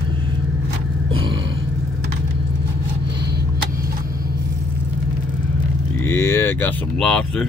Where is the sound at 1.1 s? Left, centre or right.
Right.